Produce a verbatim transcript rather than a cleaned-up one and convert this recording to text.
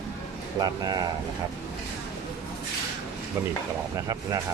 ราดหน้านะครับ บะหมี่กรอบนะครับน่าทาน